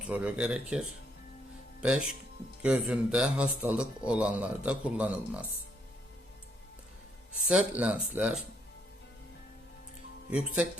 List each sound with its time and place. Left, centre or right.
0.1 s speech: centre
7.4 s speech: centre
10.2 s speech: centre